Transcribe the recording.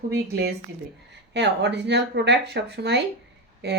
খুবই গ্লেজ দিবে। হ্যাঁ, অরিজিনাল প্রোডাক্ট সবসময়।